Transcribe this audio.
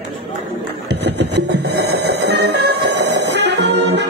(no speech)